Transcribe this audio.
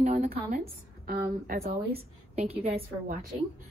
Know in the comments. As always, thank you guys for watching.